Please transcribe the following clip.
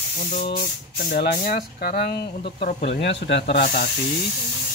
Untuk kendalanya sekarang untuk trouble-nya sudah teratasi.